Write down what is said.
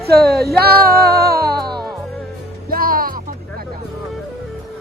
ইয়া ইয়া।